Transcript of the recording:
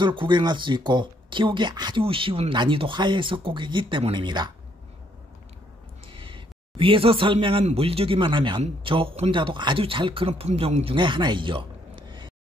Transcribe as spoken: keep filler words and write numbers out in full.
구경할 수 있고 키우기 아주 쉬운 난이도 하의 석곡이기 때문입니다. 위에서 설명한 물주기만 하면 저 혼자도 아주 잘 크는 품종 중에 하나이죠.